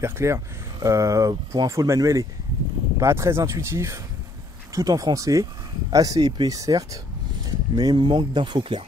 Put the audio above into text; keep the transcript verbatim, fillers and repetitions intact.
Clair. Euh, pour info, le manuel est pas très intuitif, tout en français, assez épais certes, mais manque d'infos claires.